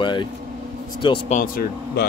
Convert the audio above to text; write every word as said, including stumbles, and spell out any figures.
Still sponsored by.